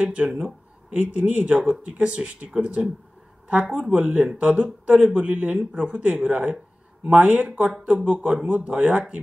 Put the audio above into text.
জন্য এই তিনি এই জগৎটিকে সৃষ্টি করেছেন। ঠাকুর বললেন, তদুত্তরে বলিলেন প্রভুদেব রায়, মায়ের কর্তব্য কর্ম দয়া কি।